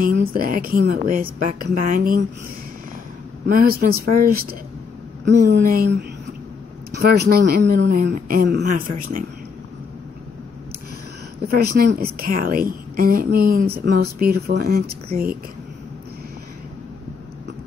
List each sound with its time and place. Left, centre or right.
0.0 s a woman's voice: right
3.4 s a woman's voice: right
11.4 s a woman's voice: right